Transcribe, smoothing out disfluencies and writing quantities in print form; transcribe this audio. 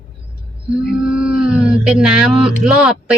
เป็นน้ำรอบไป